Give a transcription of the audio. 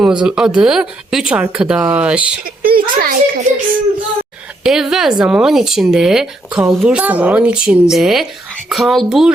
Adı Üç Arkadaş. Üç arkadaş. Evvel zaman içinde, kalbur zaman içinde, kalbur.